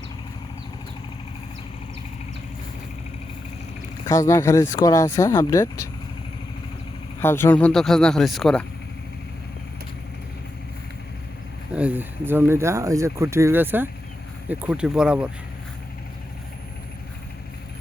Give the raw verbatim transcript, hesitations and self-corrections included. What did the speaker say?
খাজনা খারিজ করা আছে, আপডেট হালসন পর্যন্ত খাজনা খারিজ করা। এই যে জমিটা, ওই যে খুঁটি গেছে, এই খুঁটি বরাবর।